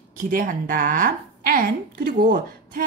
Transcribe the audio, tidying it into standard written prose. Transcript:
기대한다. And 그리고.